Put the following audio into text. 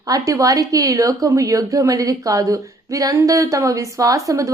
అట్టి వారికి ఈ లోకము యోగ్యమైనది కాదు. వీరందరూ తమ విశ్వాసము.